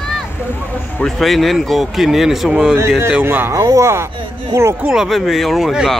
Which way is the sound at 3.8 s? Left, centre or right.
Right.